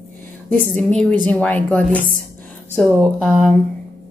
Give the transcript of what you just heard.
This is the main reason why I got this. So.